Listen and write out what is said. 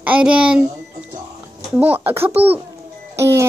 And then more, a couple, and.